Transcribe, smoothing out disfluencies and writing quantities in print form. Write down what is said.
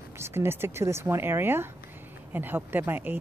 I'm just going to stick to this one area and hope that my